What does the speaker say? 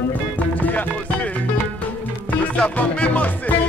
Tu as osé, nous avons mimosé.